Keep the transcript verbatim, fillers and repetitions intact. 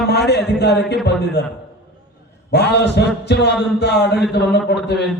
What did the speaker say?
ಮಾಡಿ ಅಧಿಕಾರಕ್ಕೆ ಬಂದಿದ್ದಾರೆ. ಬಹಳ ಸ್ವಚ್ಛವಾದಂತಹ ಆಡಳಿತವನ್ನು ಕೊಡ್ತೇವೆ.